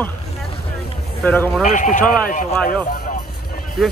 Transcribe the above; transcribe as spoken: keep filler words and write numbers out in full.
Pero como no lo escuchaba, eso va yo.